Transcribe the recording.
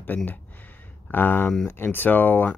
Happened. And so